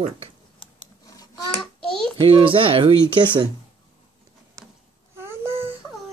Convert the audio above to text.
Work. Who's that? Who are you kissing? Mama.